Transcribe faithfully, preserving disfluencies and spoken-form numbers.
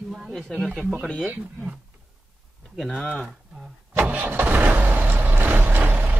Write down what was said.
ऐसे करके पकड़िए, ठीक है ना।